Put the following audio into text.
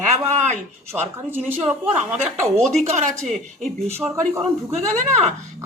হ্যাঁ ভাই, সরকারি জিনিসের ওপর আমাদের একটা অধিকার আছে। এই বেসরকারিকরণ ঢুকে গেলে না।